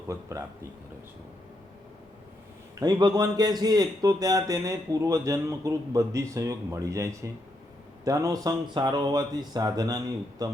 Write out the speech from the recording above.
પદ પ્રાપ્તિ કરે છે. અહીં ભગવાન કહે છે, એક તો ત્યાં તેને પૂર્વજન્મકૃત બધી સંયોગ મળી જાય છે. ત્યાંનો સંગ સારો હોવાથી સાધનાની ઉત્તમ.